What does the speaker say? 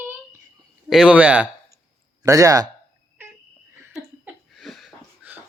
ए बाब्या, राजा.